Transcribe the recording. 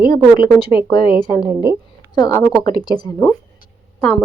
బూరెలు కొంచెం ఎక్కువ వేసానులేండి. సో అవి ఒక్కొక్కటి ఇచ్చేసాను. తాంబూలం.